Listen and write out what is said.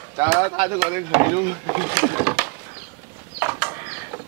Trời ơi, thay tôi gọi điện thoại luôn.